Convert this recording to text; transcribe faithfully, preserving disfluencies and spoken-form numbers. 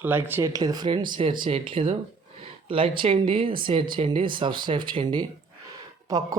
Like చేయట్లేదు friends, share చేయట్లేదు. Like చేయండి, షేర్ చేయండి, సబ్స్క్రైబ్ చేయండి. పక్క.